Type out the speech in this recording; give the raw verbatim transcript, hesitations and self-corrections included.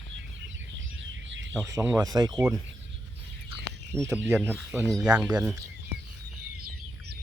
เอาสองร้อยใส่คูณ มีทะเบียนครับตัวนี้ยางเบียน